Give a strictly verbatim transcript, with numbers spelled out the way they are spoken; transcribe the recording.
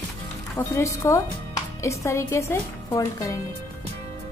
और फिर इसको इस तरीके से फोल्ड करेंगे।